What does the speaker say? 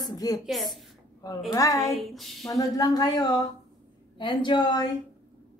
Gifts. Gift. Alright. Exchange. Manood lang kayo. Enjoy!